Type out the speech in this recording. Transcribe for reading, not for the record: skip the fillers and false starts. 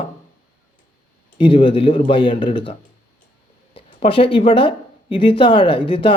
20-ൽ ഒരു by entry എടുക്കാം. പക്ഷേ ഇവിടെ ഇതിൽ താഴെ.